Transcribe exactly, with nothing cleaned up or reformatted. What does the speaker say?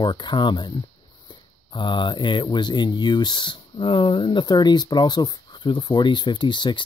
More common. Uh, it was in use uh, in the thirties, but also through the forties, fifties, sixties.